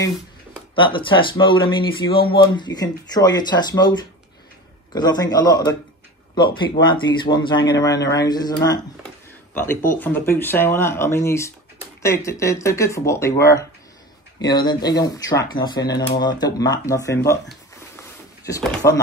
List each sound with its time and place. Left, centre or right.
0.7 s a man's voice: centre
4.9 s a man's voice: centre
18.8 s a man's voice: centre